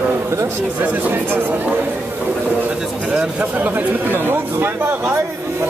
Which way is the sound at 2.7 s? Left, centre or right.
Centre.